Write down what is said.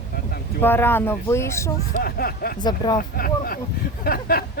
Баранов вийшов, забрав.